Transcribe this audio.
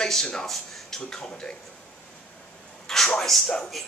Space enough to accommodate them. Christ, though, it